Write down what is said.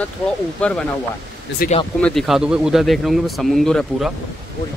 थोड़ा ऊपर बना हुआ है, जैसे कि आपको मैं दिखा दूँ, उधर देख रहे होंगे समुद्र है पूरा। और।